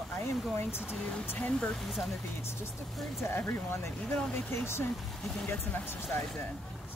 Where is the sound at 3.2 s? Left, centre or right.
Left.